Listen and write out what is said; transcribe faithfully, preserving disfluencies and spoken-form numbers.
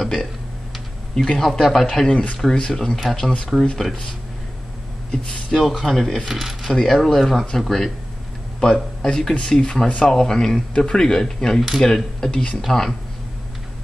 A bit. You can help that by tightening the screws so it doesn't catch on the screws, but it's it's still kind of iffy. So the outer layers aren't so great, but as you can see for myself, I mean, they're pretty good. You know, you can get a, a decent time.